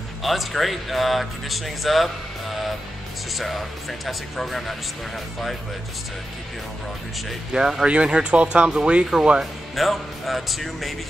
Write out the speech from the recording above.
Oh, it's great. Conditioning's up. It's just a fantastic program, not just to learn how to fight, but just to keep you in overall good shape. Yeah. Are you in here 12 times a week or what? No, 2, maybe.